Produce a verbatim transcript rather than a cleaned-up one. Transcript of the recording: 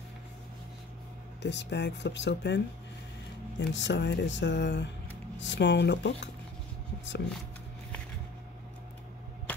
This bag flips open. Inside is a small notebook, some